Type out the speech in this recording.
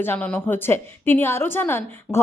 জানানো হয়েছে। তিনি আরও জানান,